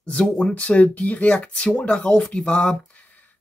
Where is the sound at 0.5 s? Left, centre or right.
Left.